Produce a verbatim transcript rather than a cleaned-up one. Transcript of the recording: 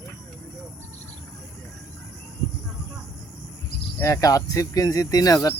এক হাত ছিপ কিনছি তিন হাজার।